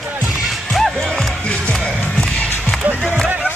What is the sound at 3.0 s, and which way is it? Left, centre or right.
Music, centre.